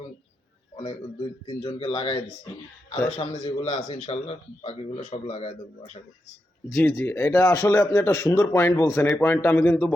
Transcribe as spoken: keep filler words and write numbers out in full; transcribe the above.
অনেক দুই তিনজনকে লাগাই দিছি। আরো সামনে যেগুলো আছে ইনশাল্লাহ বাকিগুলো সব লাগাই দেবো আশা করতেছি। জি জি, এটা আসলে আপনি একটা সুন্দর পয়েন্ট বলছেন। এই পয়েন্টটা আমি কিন্তু।